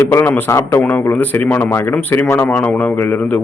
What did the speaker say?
இப்போ நம்ம சாப்பிட்ட உணவுகள் வந்து செரிமானம் ஆகிடும். செரிமானமான உணவுகளிலிருந்து